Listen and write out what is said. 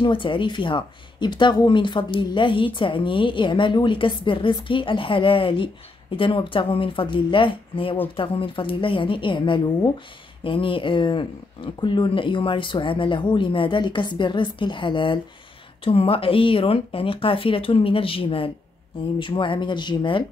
وتعريفها. ابتغوا من فضل الله تعني اعملوا لكسب الرزق الحلال. إذن وابتغوا من فضل الله، هنا وابتغوا من فضل الله يعني اعملوا، يعني كل يمارس عمله، لماذا؟ لكسب الرزق الحلال. ثم عير يعني قافلة من الجمال، يعني مجموعة من الجمال.